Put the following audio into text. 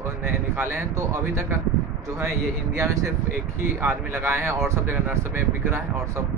निकाले हैं। तो अभी तक जो है ये इंडिया में सिर्फ एक ही आदमी लगाए हैं और सब जगह नर्सरी में बिक रहा है और सब।